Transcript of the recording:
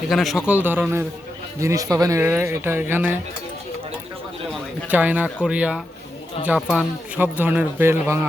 এখানে সকল ধরনের জিনিস পাবেন। এটা এখানে চায়না, কোরিয়া, জাপান সব ধরনের বেল্ট ভাঙা।